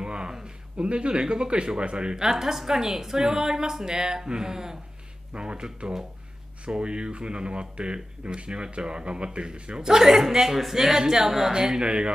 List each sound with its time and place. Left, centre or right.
0.0 s a sound: right
0.7 s speech: right
2.1 s speech: centre
5.3 s speech: right; by 11.5 s centre
11.5 s speech: right